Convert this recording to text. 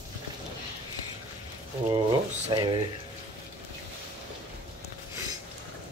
Oh, Senhor.